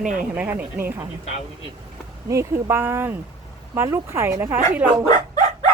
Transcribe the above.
นี่เห็นไหมคะนี่นี่ค่ะ นี่คือบ้านรูปไข่นะคะ ที่เรา